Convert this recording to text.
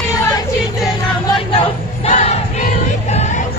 Like cheating? I'm like, no, not really.